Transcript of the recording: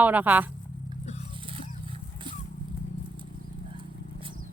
นะคะ